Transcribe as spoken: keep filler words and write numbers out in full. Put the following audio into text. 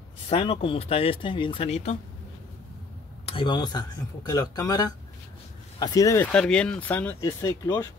Sano como está este, bien sanito. Ahí vamos a enfocar la cámara. Así debe estar bien sano ese clutch.